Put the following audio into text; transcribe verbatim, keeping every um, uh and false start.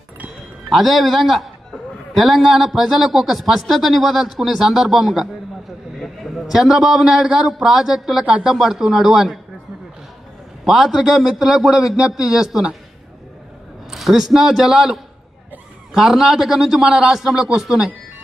అదేవిధంగా తెలంగాణ ప్రజలకు ఒక స్పష్టతనివ్వదలుచుకునే సందర్భంగా చంద్రబాబు నాయుడు గారు ప్రాజెక్టులకు అడ్డం పడుతున్నాడు అని పాత్రికేయ మిత్రులకు కూడా విజ్ఞప్తి చేస్తున్నా. కృష్ణా జలాలు కర్ణాటక నుంచి మన రాష్ట్రంలోకి వస్తున్నాయి.